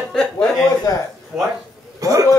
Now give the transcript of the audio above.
When was that? What? When was